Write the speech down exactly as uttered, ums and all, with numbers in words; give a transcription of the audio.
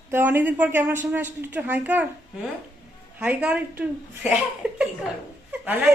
তো অনেকদিন পর ক্যামেরার সামনে আসলে একটু হাই কর। হুম। হাই কর একটু। কি করবো? ভালো।